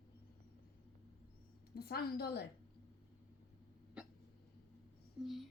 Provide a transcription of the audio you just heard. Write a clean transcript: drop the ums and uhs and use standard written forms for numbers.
Na samym dole. Nie.